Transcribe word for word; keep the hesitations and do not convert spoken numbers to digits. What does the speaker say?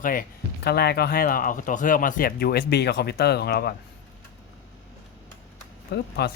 โอเคขั้นแรกก็ให้เราเอาตัวเครื่องมาเสียบ USB กับคอมพิวเตอร์ของเราก่อน ปึ๊บพอ